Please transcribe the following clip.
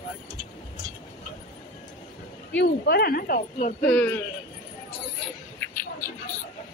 ये ऊपर है ना, टॉप फ्लोर पे।